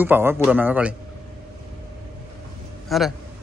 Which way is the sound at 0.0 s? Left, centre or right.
Centre.